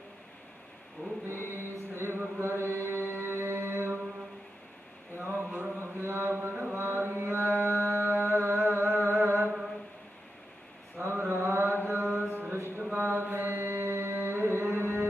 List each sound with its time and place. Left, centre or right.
1.0 s a sound: left
1.3 s chant: right
3.1 s music: right
5.3 s a sound: right
5.8 s mantra: right
11.0 s mantra: right